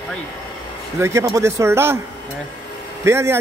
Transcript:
Aí. Isso aqui é pra poder soldar? É. Bem alinhadinho.